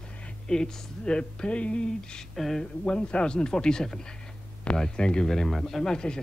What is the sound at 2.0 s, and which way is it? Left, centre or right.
Speech, centre.